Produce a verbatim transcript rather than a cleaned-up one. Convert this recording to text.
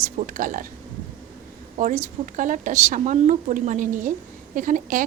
Food colour. Orange food কালারটা সামান্য পরিমাণে নিয়ে এখানে এক।